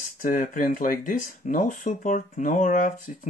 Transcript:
Print like this, no support, no rafts. It